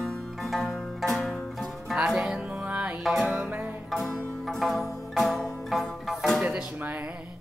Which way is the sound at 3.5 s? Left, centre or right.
Right.